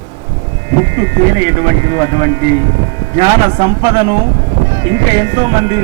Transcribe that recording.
పుట్టు తేనె ఎటువంటిదో అటువంటి జ్ఞాన సంపదను ఇంకా ఎంతో మంది.